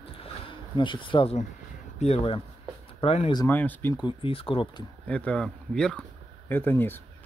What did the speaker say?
Значит, сразу первое. Правильно изымаем спинку из коробки. Это верх, это низ.